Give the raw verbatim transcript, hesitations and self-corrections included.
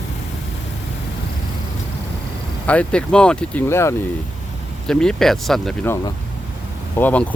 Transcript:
ไอเต็กมอที่จริงแล้วนี่ จะมีแปดชั้นนะพี่น้องเนาะเพราะว่าบางคน